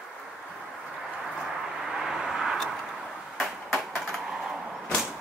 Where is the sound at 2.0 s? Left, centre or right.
Centre.